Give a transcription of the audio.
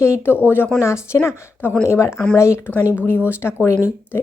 সেই তো ও যখন আসছে না, তখন এবার আমরাই একটুখানি ভুড়ি ভোজটা করে নিই। তো।